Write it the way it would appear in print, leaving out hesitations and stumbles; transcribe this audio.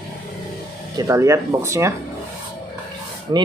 Kita lihat boxnya. Ini.